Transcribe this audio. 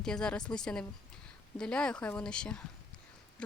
Я зараз листя не видаляю, хай воно ще.